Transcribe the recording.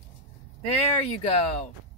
There you go.